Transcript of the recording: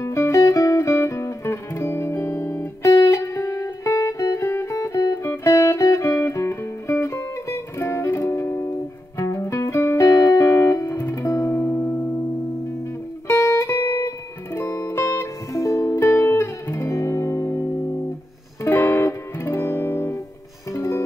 (no speech)